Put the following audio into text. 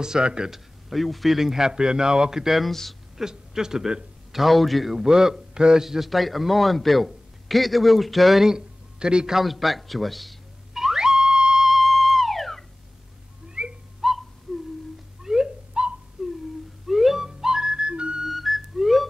Circuit. Are you feeling happier now, Ockendens? Just a bit. Told you it would work. Percy's a state of mind, Bill. Keep the wheels turning till he comes back to us.